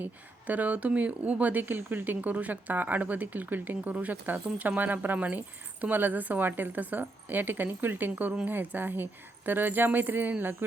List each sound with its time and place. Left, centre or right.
0.0 s speech: centre